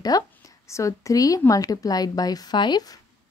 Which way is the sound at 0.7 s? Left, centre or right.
Left.